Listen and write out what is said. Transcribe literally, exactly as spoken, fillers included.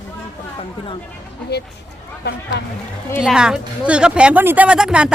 ปังๆพี่น้อง เฮ็ด ปังปัง นี่ค่ะซื้อกับแผงคนนี้แต่ว่าตักนาน